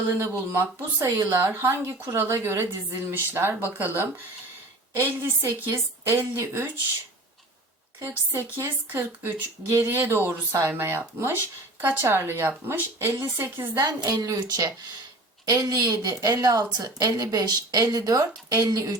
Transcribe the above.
Bulmak. Bu sayılar hangi kurala göre dizilmişler? Bakalım. 58, 53, 48, 43 geriye doğru sayma yapmış. Kaçarlı yapmış? 58'den 53'e. 57, 56, 55, 54, 53.